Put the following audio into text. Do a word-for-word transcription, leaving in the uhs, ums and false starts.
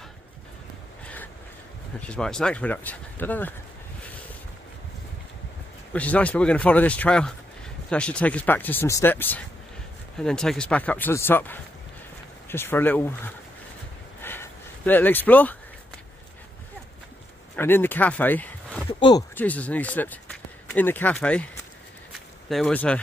Which is why it's an aqueduct. Ta-da. Which is nice, but we're gonna follow this trail. That should take us back to some steps and then take us back up to the top just for a little little explore. And in the cafe, oh Jesus, I nearly slipped. In the cafe there was a